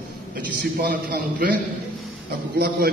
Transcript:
Znači, si pana than upre, ako kola